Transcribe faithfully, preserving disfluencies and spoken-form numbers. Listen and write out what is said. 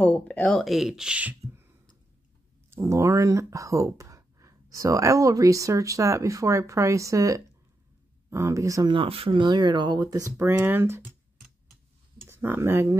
Hope, L H. Lauren Hope. So I will research that before I price it, um, because I'm not familiar at all with this brand. It's not magnetic.